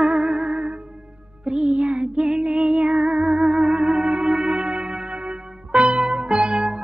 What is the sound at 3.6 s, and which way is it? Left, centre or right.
Music, right.